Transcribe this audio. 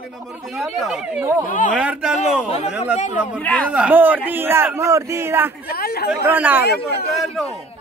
No. Muérdalo. La mordida. Mordida, mordida. Ronaldo.